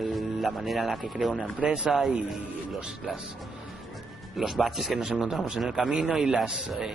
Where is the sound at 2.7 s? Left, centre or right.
Right.